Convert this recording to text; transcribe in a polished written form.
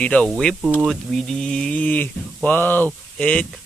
Wiput, widih. Wow, egg.